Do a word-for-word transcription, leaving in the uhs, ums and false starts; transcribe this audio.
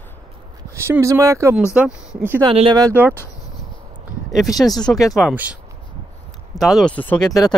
Şimdi bizim ayakkabımızda iki tane level dört efficiency soket varmış. Daha doğrusu soketlere.